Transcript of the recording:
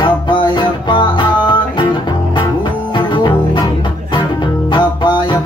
Kapayapaan. Kapayapaan.